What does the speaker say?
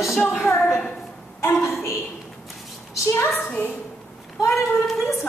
Show her empathy. She asked me why I didn't want to please